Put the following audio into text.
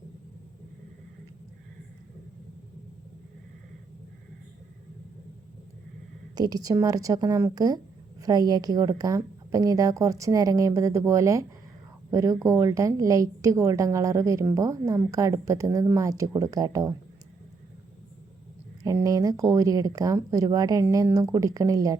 തിരിച്ചും മറിച്ചൊക്കെ നമുക്ക് ഫ്രൈ ആക്കി കൊടുക്കാം. അപ്പം ഇനി ഇതാ കുറച്ച് നേരം കഴിയുമ്പോൾ ഇതുപോലെ ഒരു light golden colour വരുമ്പോൾ നമുക്ക് അടുപ്പത്തു നിന്ന് മാറ്റി കൊടുക്കാം കേട്ടോ. എണ്ണയിൽ നിന്ന് കോരിയെടുക്കാം. ഒരുപാട് എണ്ണയൊന്നും കുടിക്കണില്ല.